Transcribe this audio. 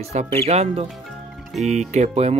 Está pegando y qué podemos.